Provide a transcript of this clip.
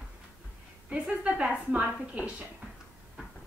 This is the best modification.